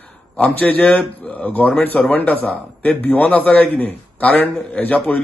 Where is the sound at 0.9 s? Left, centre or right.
Left.